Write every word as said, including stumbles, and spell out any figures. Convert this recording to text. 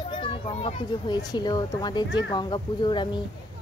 এখানে গঙ্গা পুজো হয়েছিল। তোমাদের যে গঙ্গা পুজোর আমি।